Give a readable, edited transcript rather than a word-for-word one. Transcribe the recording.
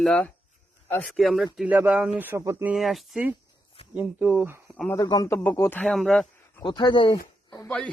আজকে আমরা টিলা বানানোর শপথ নিয়ে আসছি, কিন্তু আমাদের গন্তব্য কোথায়, আমরা কোথায় যাই? ভাই।